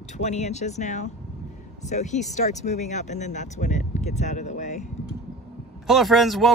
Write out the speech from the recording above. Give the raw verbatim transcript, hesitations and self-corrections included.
twenty inches now. So he starts moving up and then that's when it gets out of the way. Hello friends, welcome.